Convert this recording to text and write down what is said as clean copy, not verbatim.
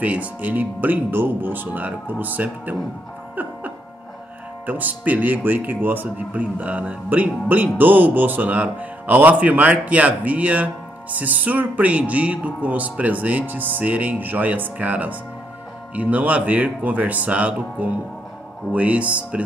Fez? Ele blindou o Bolsonaro, como sempre tem uns pelegos aí que gosta de blindar, né? Blindou o Bolsonaro ao afirmar que havia se surpreendido com os presentes serem joias caras e não haver conversado com o ex-presidente.